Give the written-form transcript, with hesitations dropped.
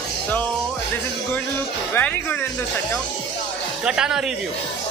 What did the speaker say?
So this is going to look very good in the setup. Katana review.